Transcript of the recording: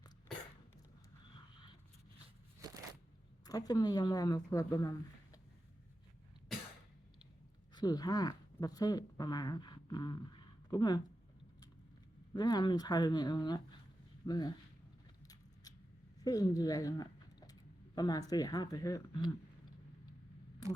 ก็จะมีโรงแรมในเครือประมาณ 4-5 ประเทศประมาณนั้น ก็เหมือน เวียดนามมีไทยมีอะไรเงี้ย มันเนี่ย ที่อินเดียอย่างเงี้ย ประมาณ 4-5 ประเทศ